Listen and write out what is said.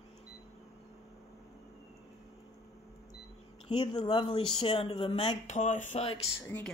Hear the lovely sound of a magpie, folks, and you can